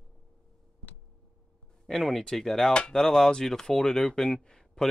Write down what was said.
And when you take that out, that allows you to fold it open, put